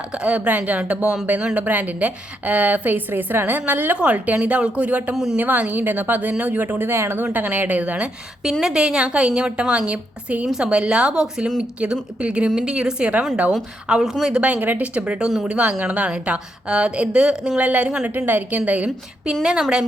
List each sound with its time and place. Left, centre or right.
0.1 s a woman's voice: right
5.1 s a woman's voice: centre
5.4 s a woman's voice: right
7.3 s a woman's voice: right
8.6 s a woman's voice: centre
11.8 s a woman's voice: right
14.0 s speech: centre
14.4 s a woman's voice: right
18.3 s a woman's voice: right
19.3 s speech: centre